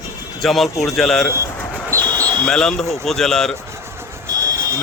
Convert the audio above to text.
জামালপুর জেলার মেলান্দহ উপজেলার।